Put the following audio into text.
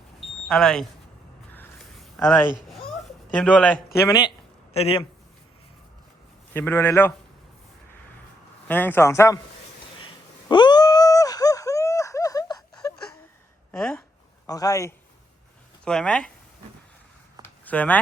อะไร อะไร ทีมดูอะไร ทีมมานี่ ไอ้ทีม ทีมมาดูอะไรเร็ว หนึ่ง สอง สาม เอ๊ะ ของใคร สวยไหม สวยไหม